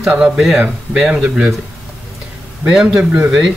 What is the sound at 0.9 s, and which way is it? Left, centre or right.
Speech, centre.